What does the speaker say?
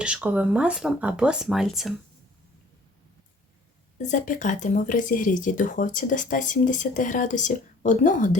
Вершковим маслом або смальцем. Запікатиму в розігрітій духовці до 170 градусів 1 годину.